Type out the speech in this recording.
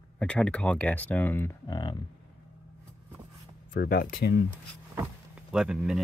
I tried to call Gaston for about 10, 11 minutes.